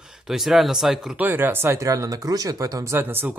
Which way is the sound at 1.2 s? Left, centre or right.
Right.